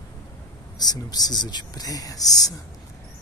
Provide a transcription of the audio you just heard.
Você não precisa de pressa.